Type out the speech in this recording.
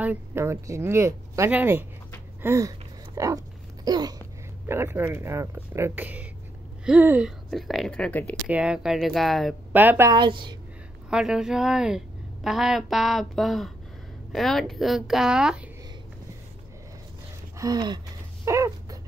Bye bye. Bye bye. Bye.